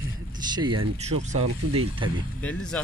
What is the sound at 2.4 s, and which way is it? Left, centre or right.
Speech, centre.